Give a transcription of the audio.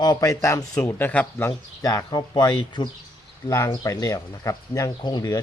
ออกไปตามสูตรนะครับ หลังจากเขาปล่อยชุดล่างไปแล้วนะครับ ยังคงเหลือ